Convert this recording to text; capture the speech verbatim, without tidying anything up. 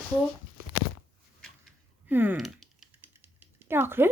음. 야, 그래도.